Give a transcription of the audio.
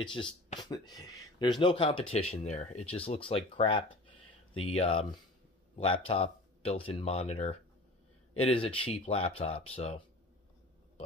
It's just, there's no competition there. It just looks like crap. The laptop built-in monitor. It is a cheap laptop, so.